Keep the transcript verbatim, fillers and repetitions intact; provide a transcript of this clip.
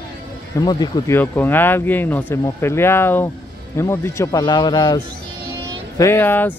Hemos discutido con alguien, nos hemos peleado, hemos dicho palabras feas.